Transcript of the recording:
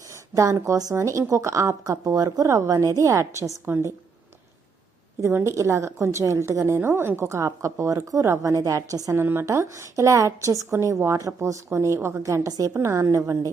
దానికోసమని ఇంకొక half cup వరకు రవ్వ అనేది యాడ్ చేసుకోండి. ఇదిగోండి, ఇలాగ కొంచెం హెల్త్గా నేను ఇంకొక హాఫ్ కప్ వరకు రవ్వ అనేది యాడ్ చేశాను అనమాట. ఇలా యాడ్ చేసుకుని వాటర్ పోసుకొని ఒక గంట సేపు నాననివ్వండి.